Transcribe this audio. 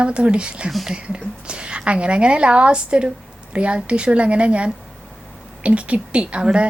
ഓഡീഷനിൽ ഔട്ടായി വരും. അങ്ങനെ അങ്ങനെ ലാസ്റ്റ് ഒരു റിയാലിറ്റി ഷോയിൽ അങ്ങനെ എനിക്ക് കിട്ടി അവിടെ.